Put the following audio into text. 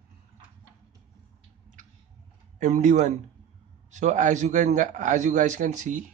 MD1. So as you guys can see,